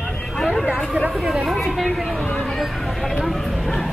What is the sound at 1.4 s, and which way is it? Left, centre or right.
Vehicle, centre.